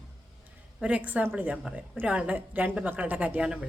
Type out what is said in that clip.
ഒരു എക്സാമ്പിൾ ഞാൻ പറയാം. ഒരാളുടെ രണ്ട് മക്കളുടെ കല്യാണം.